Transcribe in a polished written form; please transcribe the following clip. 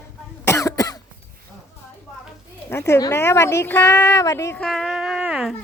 มาถึงแล้วสวัสดีค่ะสวัสดีค่ะ